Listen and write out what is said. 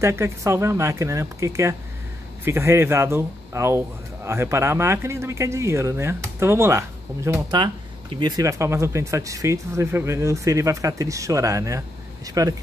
Técnica que salva a máquina, né? Porque fica realizado ao reparar a máquina e também quer dinheiro, né? Então vamos lá, vamos desmontar e ver se vai ficar mais um cliente satisfeito ou se ele vai ficar triste e chorar, né? Espero que